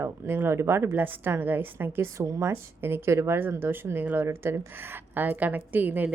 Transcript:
നിങ്ങൾ ഒരുപാട് ബ്ലെസ്ഡ് ആണ് guys. Thank you so much. എനിക്ക് ഒരുപാട് സന്തോഷം നിങ്ങൾ ഓരോരുത്തരും കണക്ട് ചെയ്യുന്നതിൽ.